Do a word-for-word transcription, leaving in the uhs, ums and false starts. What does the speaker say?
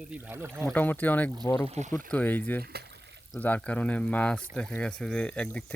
মোটামুটি অনেক বড় পুকুর তো এই যে, তো যার কারণে মাছ দেখা গেছে যে একদিক থেকে।